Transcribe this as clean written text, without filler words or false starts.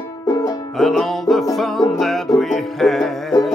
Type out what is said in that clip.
And all the fun that we had.